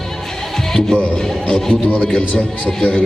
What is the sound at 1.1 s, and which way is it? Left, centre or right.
Music, centre.